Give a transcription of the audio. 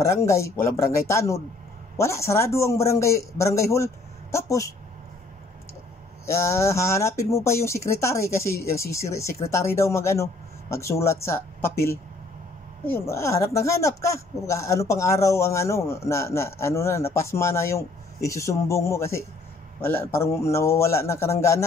Barangay, walang barangay tanod. Wala, sarado ang barangay hall. Tapos hahanapin mo pa yung secretary kasi yung secretary daw magsulat sa papel. Ayun, hanap ng hanap ka. Ano pang araw ang napasma na yung isusumbong mo kasi wala, parang nawawala na ka ng gana.